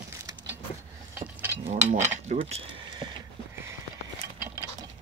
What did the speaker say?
One more do it.